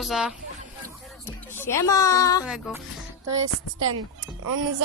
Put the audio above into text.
Za Siema! Kolegą. To jest ten. On.